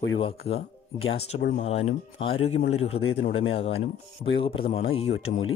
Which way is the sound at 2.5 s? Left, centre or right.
Left.